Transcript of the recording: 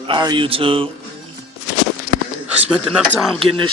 Alright, YouTube. I spent enough time getting this.